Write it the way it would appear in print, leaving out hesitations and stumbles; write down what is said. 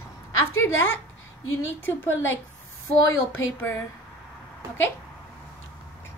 After that, you need to put like foil paper, okay?